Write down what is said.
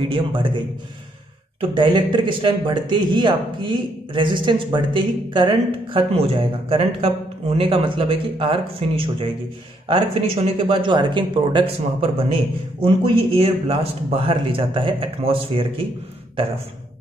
Medium बढ़ गई। तो डाइलेक्ट्रिक स्ट्रेंथ बढ़ते ही, आपकी रेजिस्टेंस बढ़ते ही करंट खत्म हो जाएगा। करंट का होने का मतलब है कि आर्क फिनिश हो जाएगी। आर्क फिनिश होने के बाद जो आर्किंग प्रोडक्ट्स वहां पर बने उनको ये एयर ब्लास्ट बाहर ले जाता है एटमॉस्फेयर की तरफ।